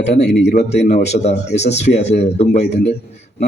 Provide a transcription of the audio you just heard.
ಇನಿ 25ನೇ ವರ್ಷದ ಯಶಸ್ವಿಯಾದ ದುಂಬೈದಂಡು.